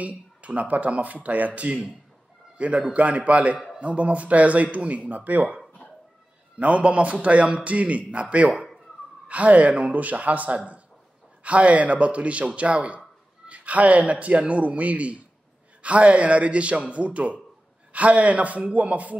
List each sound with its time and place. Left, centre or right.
0.0 s speech: right
6.6 s speech: right